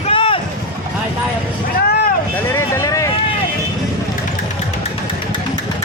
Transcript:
Daliri, daliri.